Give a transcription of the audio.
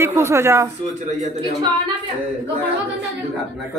खुश हो जाओ। सोच रही है। बिछौना पे कपड़वा गंदा। दुर्घटना।